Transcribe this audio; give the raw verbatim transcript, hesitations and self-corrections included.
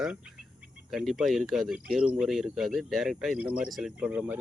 கண்டிப்பாக இருக்காது, தேர்வு முறை இருக்காது. டேரெக்டாக இந்த மாதிரி செலக்ட் பண்ணுற மாதிரி.